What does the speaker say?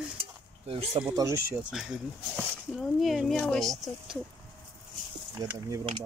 Tutaj już sabotażyści jacyś byli. No nie, miałeś to tu. Jednak nie wrąbałem.